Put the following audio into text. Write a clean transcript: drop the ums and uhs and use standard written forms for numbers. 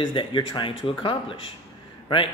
That you're trying to accomplish, right?